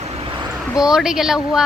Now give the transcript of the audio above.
ಬೋರ್ಡಿಗೆಲ್ಲ ಹೂವು.